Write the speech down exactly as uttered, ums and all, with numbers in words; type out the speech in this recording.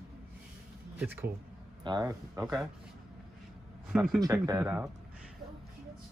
It's cool. All right. Okay. I'll have to check that out.